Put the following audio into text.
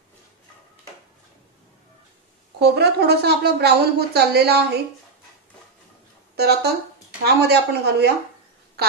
खोबरं थोडंसं आपलं ब्राऊन होत चाललेलं आहे. तर आता ह्यामध्ये आपण घालूया.